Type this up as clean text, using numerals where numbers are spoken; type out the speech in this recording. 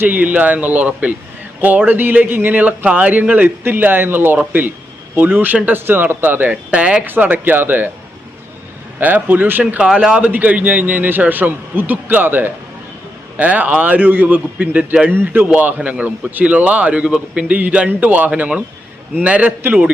ചെയ്യില്ല എന്നുള്ള ഉറപ്പിൽ, കോടതിയിലേക്ക് ഇങ്ങനെയുള്ള കാര്യങ്ങൾ എത്തില്ല എന്നുള്ള ഉറപ്പിൽ, പൊല്യൂഷൻ ടെസ്റ്റ് നടത്താതെ, ടാക്സ് അടയ്ക്കാതെ, പൊല്യൂഷൻ കാലാവധി കഴിഞ്ഞതിന് ശേഷം പുതുക്കാതെ, ആരോഗ്യവകുപ്പിൻ്റെ രണ്ട് വാഹനങ്ങളും, കൊച്ചിയിലുള്ള ആരോഗ്യവകുപ്പിൻ്റെ ഈ രണ്ട് വാഹനങ്ങളും നിരത്തിലോടി.